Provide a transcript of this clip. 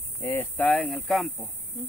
Está en el campo.